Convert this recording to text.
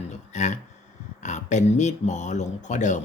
อยู่นะ เป็นมีดหมอหลวงพ่อเดิม